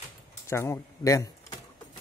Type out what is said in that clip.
Trắng hoặc đen.